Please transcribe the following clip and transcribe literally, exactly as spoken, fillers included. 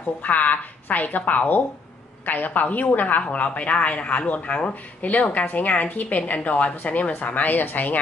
พกพาใส่กระเป๋า ไก่กระเป๋าหิ้วนะคะของเราไปได้นะคะ รวมทั้งในเรื่องของการใช้งานที่เป็น Android เพราะฉะนั้นมันสามารถที่จะใช้งาน